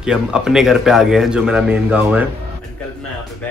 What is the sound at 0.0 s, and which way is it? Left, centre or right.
A man's voice, centre.